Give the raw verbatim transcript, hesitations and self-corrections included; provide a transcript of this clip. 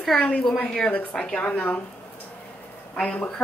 Currently what my hair looks like. Y'all know I am a